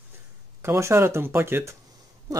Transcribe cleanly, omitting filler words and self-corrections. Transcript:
Cam așa arată în pachet.